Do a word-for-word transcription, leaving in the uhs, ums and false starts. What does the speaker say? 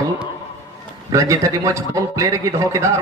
रंजीत अडी मौज ball play रे दहो केदा।